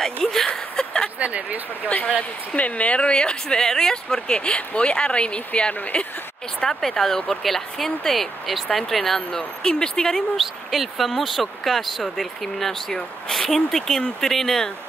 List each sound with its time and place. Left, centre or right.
0.0 s speech: centre
0.5 s a sound: centre
1.2 s speech: right
2.5 s speech: left
6.6 s speech: centre
10.1 s speech: centre